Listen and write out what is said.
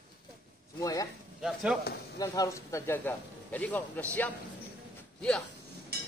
Semua ya? Siap. Siap. Yang harus kita jaga. Jadi kalau udah siap, ya.